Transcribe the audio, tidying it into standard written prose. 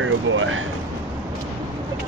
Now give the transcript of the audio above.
Boy.